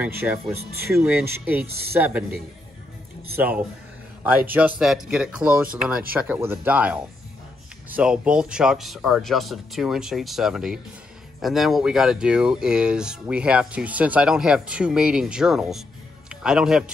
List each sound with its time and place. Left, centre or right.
0.0 s speech: centre
1.7 s speech: right
2.0 s speech: centre
3.3 s speech: centre